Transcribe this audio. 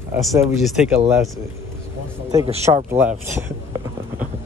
I said we just take a left. Take a sharp left.